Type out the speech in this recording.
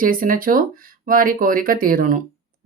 చేసినచో వారి కోరిక తీరును.